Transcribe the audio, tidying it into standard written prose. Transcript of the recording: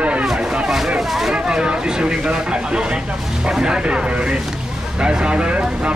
来300块，我到遐这收恁敢若趁著呢，我听袂好呢。来3个。